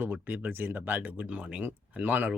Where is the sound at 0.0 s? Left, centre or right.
Right.